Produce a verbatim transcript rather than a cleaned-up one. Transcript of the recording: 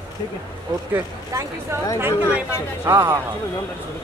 ठीक है, Okay, thank you sir, thank you very much. हाँ हाँ हाँ।